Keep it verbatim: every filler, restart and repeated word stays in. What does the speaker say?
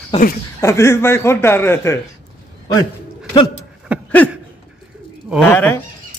अजीज भाई खुद डर रहे थे। ओए चल। खैर है।